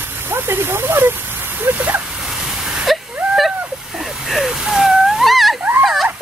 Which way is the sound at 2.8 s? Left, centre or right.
Centre.